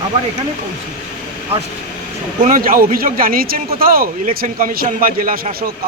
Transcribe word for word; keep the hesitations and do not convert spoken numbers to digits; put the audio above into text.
আবার এখানে পৌঁছেছি, আসছি। কোনো যা- অভিযোগ জানিয়েছেন কোথাও, ইলেকশন কমিশন বা জেলা শাসক?